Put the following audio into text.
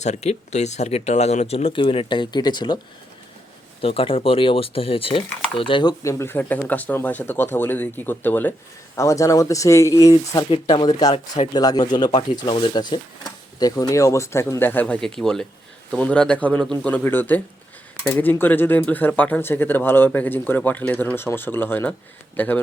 Circuit. তো এই সার্কিটটা লাগানোর জন্য ক্যাবিনেটটাকে কেটেছিল, তো কাটার পর এই অবস্থা হয়েছে। তো যাই হোক, এমপ্লিফায়ারটা এখন কাস্টমার ভাইয়ের সাথে কথা বলে দেখি কী করতে বলে। আমার জানা মতে সে এই সার্কিটটা আমাদেরকে আরেক সাইডে লাগানোর জন্য পাঠিয়েছিল আমাদের কাছে। তো এখন এই অবস্থা, এখন দেখায় ভাইকে কি বলে। তো বন্ধুরা, দেখা হবে নতুন কোনো ভিডিওতে। প্যাকেজিং করে যদি এমপ্লিফায়ার পাঠান, সেক্ষেত্রে ভালোভাবে প্যাকেজিং করে পাঠালে এই ধরনের সমস্যাগুলো হয় না। দেখাবে।